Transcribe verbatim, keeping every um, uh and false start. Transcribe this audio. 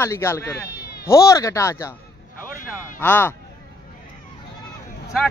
वाली गल करो, होर घटा चा। हाँ।